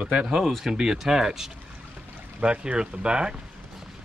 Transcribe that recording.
But that hose can be attached back here at the back.